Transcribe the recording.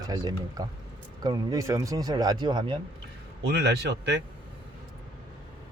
잘 됩니까? 그럼 여기서 음성인식 라디오 하면 오늘 날씨 어때?